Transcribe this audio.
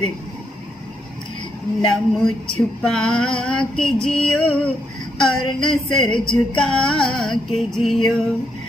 न मुँह छुपा के जियो और न सर झुका के जियो.